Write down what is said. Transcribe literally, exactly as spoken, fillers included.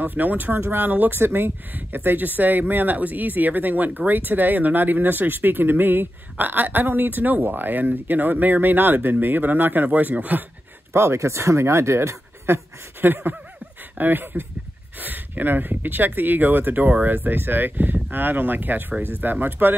If no one turns around and looks at me, if they just say, man, that was easy, everything went great today, and they're not even necessarily speaking to me, I, I, I don't need to know why. And, you know, it may or may not have been me, but I'm not gonna voice and go, well, it's probably 'cause something I did. You know, I mean, you know, you check the ego at the door, as they say. I don't like catchphrases that much, but